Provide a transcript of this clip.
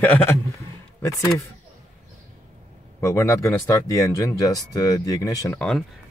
Let's see if... Well, we're not going to start the engine, just the ignition on.